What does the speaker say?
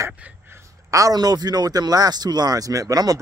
I don't know if you know what them last two lines meant, but I'm gonna